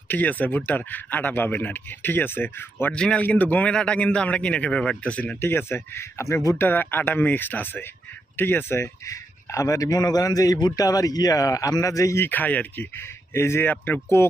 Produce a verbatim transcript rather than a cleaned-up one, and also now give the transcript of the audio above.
ঠিক আছে, ভুট্টার আটা পাবেন আর কি, ঠিক আছে। অরিজিনাল কিন্তু গমের আটা কিন্তু আমরা কিনে খেতে পারতেছি না, ঠিক আছে। আপনি ভুট্টার আটা মিক্সড আছে, ঠিক আছে। আবার মনে করেন যে এই ভুট্টা আবার ইয়া আমরা যে ই খাই আর কি, এই যে আপনার কোক।